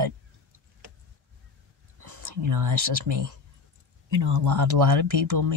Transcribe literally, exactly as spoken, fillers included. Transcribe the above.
You know, that's just me. You know, a lot, a lot of people may.